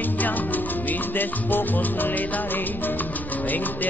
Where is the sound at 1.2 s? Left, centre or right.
Left.